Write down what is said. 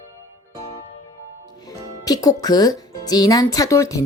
피코크 진한 차돌.